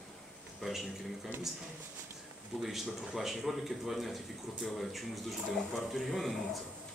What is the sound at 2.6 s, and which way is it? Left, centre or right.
Speech, centre.